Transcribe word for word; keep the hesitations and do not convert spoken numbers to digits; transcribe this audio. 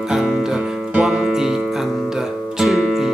And uh, one E and uh, two E.